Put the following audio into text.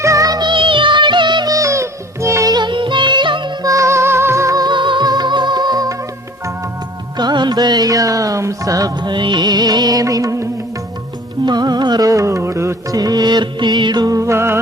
ധ്വനിയോടെ നീ എഴുന്നള്ളുമ്പോൾ. കാന്തയാം സഭയെ നിൻ മാറോടു ചേർത്തിടുവാ.